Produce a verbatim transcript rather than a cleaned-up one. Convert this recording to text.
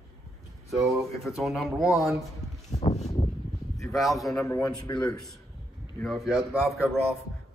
So if it's on number one, your valves on number one should be loose. You know, if you have the valve cover off,